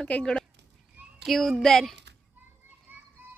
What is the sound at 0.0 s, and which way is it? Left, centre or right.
Speech, centre.